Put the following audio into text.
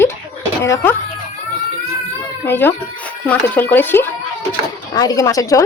এই দেখো, এই যে মাছের ঝোল করেছি, আর এদিকে মাছের ঝোল।